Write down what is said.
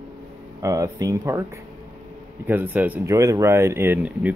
theme park, because it says enjoy the ride in New